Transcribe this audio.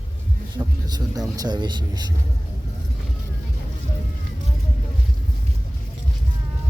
সব কিছুর দাম চায় বেশি বেশি।